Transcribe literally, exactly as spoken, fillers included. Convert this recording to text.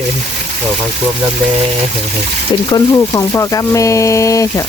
เว้าฟังความนำแน่ เป็นคนฮู้ของพ่อกับแม่เจ้า